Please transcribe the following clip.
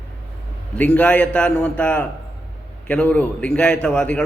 ಲಿಂಗಾಯತ ಅನ್ನುವಂಥ ಕೆಲವರು ಲಿಂಗಾಯತವಾದಿಗಳು.